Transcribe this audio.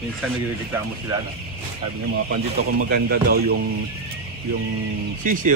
Minsan nagrereklamo sila na sabi ng mga pandito kung maganda daw yung sisiw.